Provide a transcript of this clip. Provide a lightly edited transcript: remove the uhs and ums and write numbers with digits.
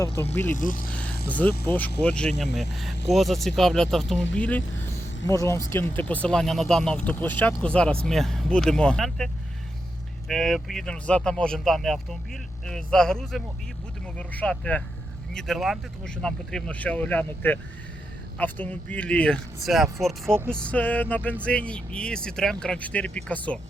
Автомобілі йдуть з пошкодженнями. Кого зацікавлять автомобілі, можу вам скинути посилання на дану автоплощадку. Зараз ми поїдемо, затаможимо даний автомобіль, загрузимо і будемо вирушати в Нідерланди, тому що нам потрібно ще оглянути автомобілі. Це Ford Focus на бензині і Citroen Grand 4 Picasso.